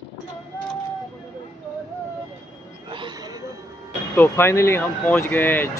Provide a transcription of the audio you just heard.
तो फाइनली हम पहुंच गए।